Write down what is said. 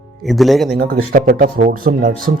ഇതിലേക്ക് നിങ്ങൾക്ക് ഇഷ്ടപ്പെട്ട ഫ്രൂട്ട്സും നട്ട്സും.